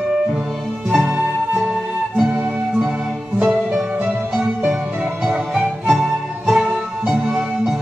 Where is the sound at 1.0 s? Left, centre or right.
Right.